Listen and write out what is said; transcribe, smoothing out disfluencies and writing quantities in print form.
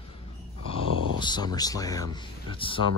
Oh, SummerSlam. It's summer.